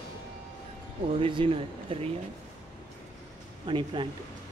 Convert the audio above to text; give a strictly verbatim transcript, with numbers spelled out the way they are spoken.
Original real money plant.